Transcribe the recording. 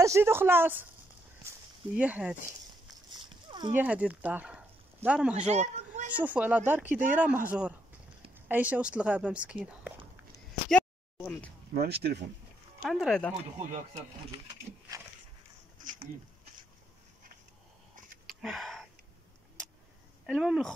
جيدو خلاص. هي هذه الدار، دار مهجور. شوفوا على دار كي دايرة مهجورة، عايشه وسط الغابة مسكينه. ما عنديش تليفون. عند رضا. خذوا خذوا أكثر خذوا. المهم.